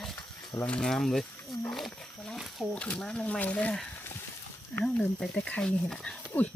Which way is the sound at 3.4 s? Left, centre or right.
Left.